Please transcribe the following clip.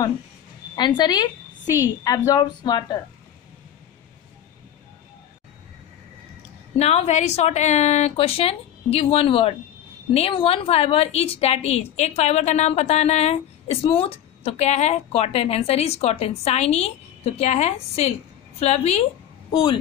Answer is C, absorbs water. Now very short question, give one word. Name one fibre each that is. एक fibre का नाम बताना है। Smooth तो क्या है? Cotton. Answer is cotton. Shiny तो क्या है? Silk. Fluffy wool.